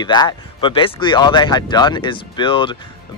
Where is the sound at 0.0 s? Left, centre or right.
Centre.